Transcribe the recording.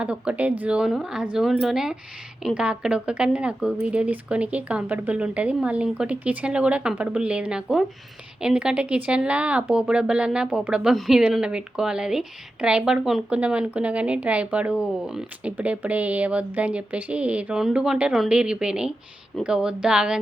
అదొక్కటే జోను. ఆ జోన్లోనే ఇంకా అక్కడ ఒక్కకన్నే నాకు వీడియో తీసుకోనికి కంఫర్టబుల్ ఉంటుంది. మళ్ళీ ఇంకోటి కిచెన్లో కూడా కంఫర్టబుల్ లేదు నాకు. ఎందుకంటే కిచెన్లో పోపు డబ్బాలన్నా పోపు డబ్బా మీదనన్నా పెట్టుకోవాలి. అది ట్రైపాడ్ కొనుక్కుందాం అనుకున్నా కానీ ట్రైపాడు ఇప్పుడే వద్దని చెప్పేసి రెండు కొంటే రెండు ఇరిగిపోయినాయి. ఇంకా వద్దు ఆగని.